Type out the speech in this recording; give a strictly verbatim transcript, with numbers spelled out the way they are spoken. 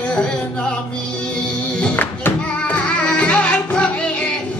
A mí que.